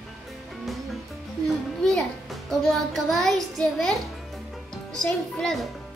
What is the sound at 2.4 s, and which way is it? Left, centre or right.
A child's voice, centre.